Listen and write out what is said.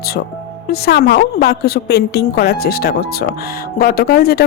Somehow বা কিছু painting করার চেষ্টা করছো। গতকাল যেটা